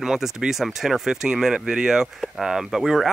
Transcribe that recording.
Didn't want this to be some 10 or 15 minute video, but we were out.